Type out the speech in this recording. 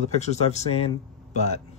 The pictures I've seen, but